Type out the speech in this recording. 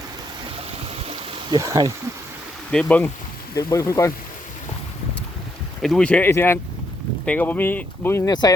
เดี๋ยวเบิ่งเพิ่นก่อน ไปดูเฉยไอ้สินะ แต่ก็บ่มีแนวใส่